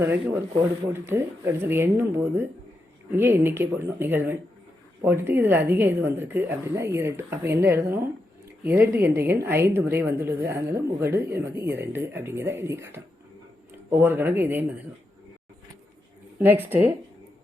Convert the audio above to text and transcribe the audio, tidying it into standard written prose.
வரைக்கும் ஒரு கோடு போட்டுட்டு கடைசியில் எண்ணும் போது இங்கே எண்ணிக்கை போடணும், நிகழ்வெண் போட்டுட்டு இதில் அதிகம் எது வந்திருக்கு அப்படின்னா 2. அப்போ என்ன எழுதணும்? 2 என்ற எண் 5 முறை வந்துள்ளது. அதனால் முகடு நமக்கு 2 அப்படிங்கிறத எழுதி காட்டணும். ஒவ்வொரு கணக்கும் இதே மாதிரி தான். நெக்ஸ்ட்டு.